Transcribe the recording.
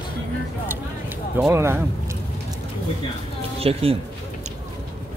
You all around. Check in.